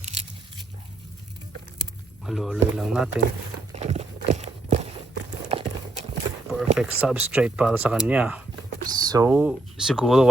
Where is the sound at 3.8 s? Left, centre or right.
Centre.